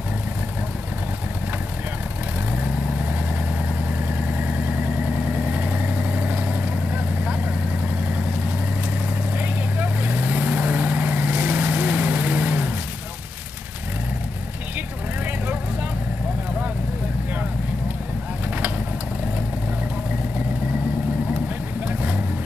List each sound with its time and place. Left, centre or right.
4.1 s vehicle: right
9.4 s vehicle: right
21.8 s vehicle: right